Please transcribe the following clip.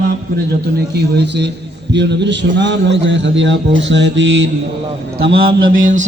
মাফ করে যত নেকি হয়েছে প্রিয় নবীর সোনার রওজায় হাদিয়া পৌঁছায় দিন। তামাম নবী।